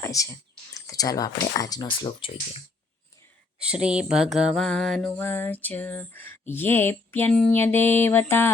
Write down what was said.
છે. તો ચાલો આપણે આજનો શ્લોક જોઈએ. શ્રી ભગવાનુવાચ યેપ્યન્યદેવતા.